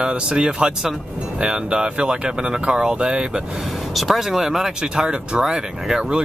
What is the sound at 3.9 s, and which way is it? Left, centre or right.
Speech, centre.